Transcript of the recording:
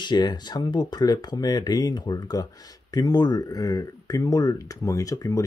시에 상부 플랫폼의 레인홀, 그러니까 빗물 구멍이죠. 빗물이.